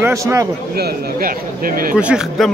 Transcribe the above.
لا شنابر؟ لا لا كاع خدامين. كلشي خدام.